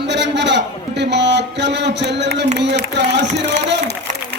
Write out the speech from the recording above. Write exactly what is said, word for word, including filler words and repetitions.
అందరం కూడా మా అక్కలు చెల్లెళ్ళు, మీ యొక్క ఆశీర్వాదం.